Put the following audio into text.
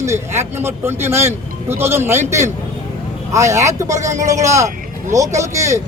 Act number 29/2019. ఆ act ప్రకారం కూడా లోకల్కి.